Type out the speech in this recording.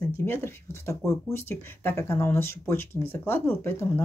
Сантиметров. И вот в такой кустик, так как она у нас еще почки не закладывала, поэтому нам